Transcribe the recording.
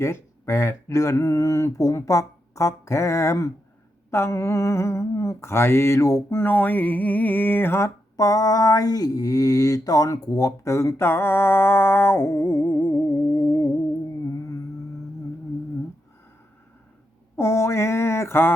7-8 เดือน ฟูมฟักคักแคม ตั้งไข่ลูกน้อยหัดปาย ตอนขวบเติงเต้า โอเอ ข